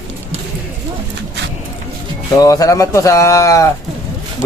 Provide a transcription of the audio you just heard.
So, salamat po sa.